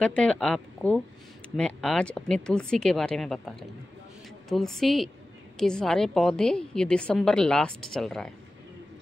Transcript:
स्वागत है आपको। मैं आज अपनी तुलसी के बारे में बता रही हूँ। तुलसी के सारे पौधे, ये दिसंबर लास्ट चल रहा है।